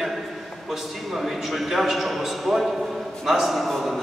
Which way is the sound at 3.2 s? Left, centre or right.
Centre.